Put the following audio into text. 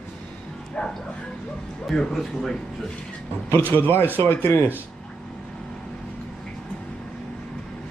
Bio prcko majke čovjek. Prcko 20, ovaj 13.